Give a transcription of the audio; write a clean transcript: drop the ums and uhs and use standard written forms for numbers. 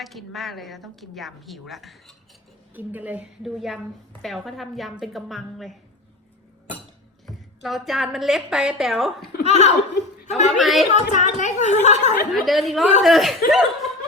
น่ากินมากเลยเราต้องกินยำหิวละ กินกันเลย ดูยำแป๋วเขาทำยำเป็นกำมังเลย เราจานมันเล็กไปแป๋ว อ้าว เอามาใหม่ เอาจานเล็กมา อ่ะเดินอีกรอบเลย